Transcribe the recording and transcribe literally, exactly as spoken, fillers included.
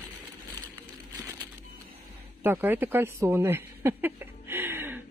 Так, а это кальсоны.